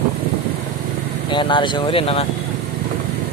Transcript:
Nari songuri nana.